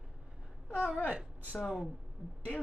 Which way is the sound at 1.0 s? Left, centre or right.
Right.